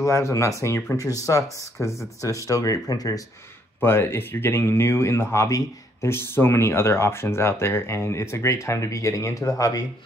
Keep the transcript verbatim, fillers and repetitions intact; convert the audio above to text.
Labs. I'm not saying your printer sucks, because they're still great printers, but if you're getting new in the hobby, there's so many other options out there, and it's a great time to be getting into the hobby.